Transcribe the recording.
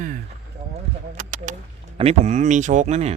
อันนี้ผมมีโช้คนะเนี่ย